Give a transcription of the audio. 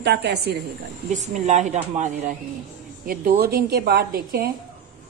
तक ऐसे रहेगा। बिस्मिल्लाहिर्रहमानिर्रहीम। ये 2 दिन के बाद देखें।